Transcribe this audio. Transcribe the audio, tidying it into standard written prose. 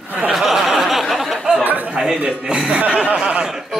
そう、大変ですね。